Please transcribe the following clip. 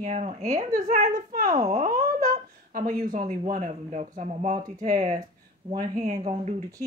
Piano and the xylophone. Hold up. I'm going to use only one of them, though, because I'm a multitask. One hand going to do the key.